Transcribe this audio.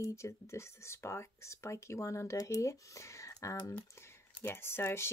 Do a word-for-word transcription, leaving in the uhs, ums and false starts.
Just this the spike, spiky one under here. Um, yes, so she.